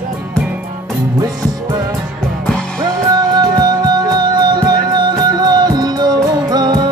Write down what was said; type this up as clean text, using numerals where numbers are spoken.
And whisper, run, run, run, run, run, run, run, run, run, oh, run.